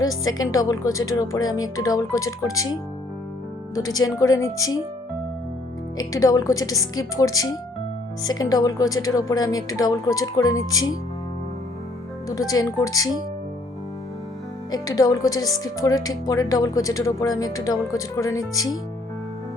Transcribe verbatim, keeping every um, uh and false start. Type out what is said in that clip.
Second double ক্রোচেটের ওপরে আমি একটি ডবল ক্রোচেট করছি, দুটি চেন করে নিচ্ছি, একটি double crochet skip করছি, সেকেন্ড ডবল ক্রোচেটের ওপরে আমি একটি ডবল ক্রোচেট করে নিচ্ছি, দুটো চেন করছি, একটি double crochet skip করে ঠিক পরের ডবল ক্রোচেটের ওপরে আমি একটি ডবল ক্রোচেট করে নিচ্ছি।